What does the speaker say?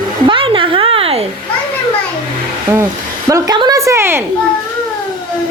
By না, high. বল, কেমন আছেন?